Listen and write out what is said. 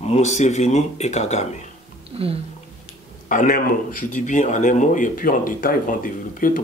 Museveni et Kagame. En un mot, je dis bien en un mot, et puis en détail, ils vont développer.